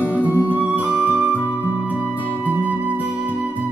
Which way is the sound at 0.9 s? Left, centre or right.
Left.